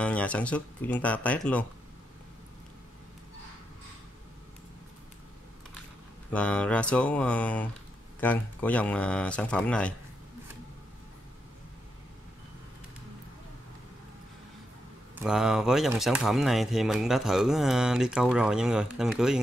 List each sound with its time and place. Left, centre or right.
0.0 s speech: centre
6.3 s speech: centre
15.2 s speech: centre